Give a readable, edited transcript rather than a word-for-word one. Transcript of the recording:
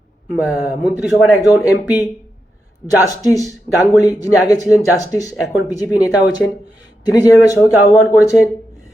মন্ত্রিসভার একজন MP justice Ganguly, যিনি আগে ছিলেন জাস্টিস, এখন বিজেপি নেতা হয়েছেন, তিনি যেভাবে সবাইকে আহ্বান করেছেন।